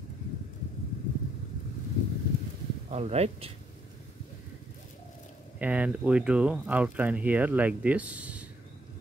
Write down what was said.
All right, and we do outline here like this.